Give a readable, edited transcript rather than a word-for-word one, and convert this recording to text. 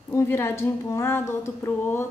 Um viradinho para um lado, outro para o outro.